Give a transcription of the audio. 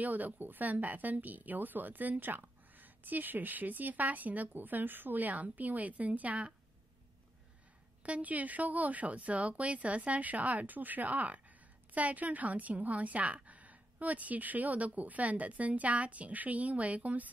有的股份百分比有所增长，即使实际发行的股份数量并未增加。根据收购守则规则32注释2，在正常情况下，若其持有的股份的增加仅是因为公司。